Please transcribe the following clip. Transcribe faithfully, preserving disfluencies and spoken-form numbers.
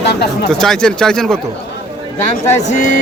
তো চাইছেন চাইছেন কত? দাম চাইছি।